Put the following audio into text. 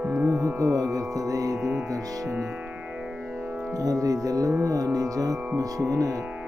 ಮೋಹಕವಾಗಿರ್ತದೆ ಇದು ದರ್ಶನ. ಆದರೆ ಇದೆಲ್ಲವೂ ಆ ನಿಜಾತ್ಮ ಶಿವನ.